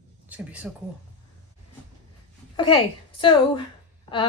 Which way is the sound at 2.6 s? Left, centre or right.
Centre.